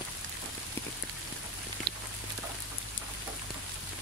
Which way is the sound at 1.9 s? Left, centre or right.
Right.